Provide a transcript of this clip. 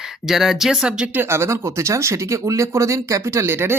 যারা যে সাবজেক্টে আবেদন করতে চান সেটিকে উল্লেখ করে দিন ক্যাপিটাল লেটারে।